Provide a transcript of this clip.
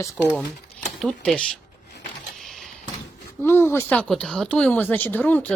Обов'язково. Тут теж. Ну, ось так от готуємо, значить, ґрунт.